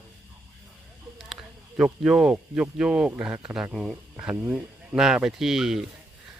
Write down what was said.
โยกโยกโยกโยกนะฮะกำลังหันหน้าไปที่